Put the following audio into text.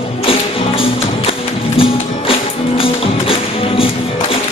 (no speech)